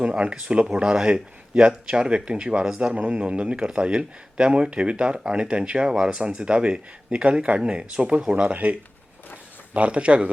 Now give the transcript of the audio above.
आणखी सुलभ होणार आहे. यात चार व्यक्तींची वारसदार म्हणून नोंदणी करता येईल. त्यामुळे ठेवीदार आणि त्यांच्या वारसांचे दावे निकाली काढणे सोपं होणार आहे. भारताच्या.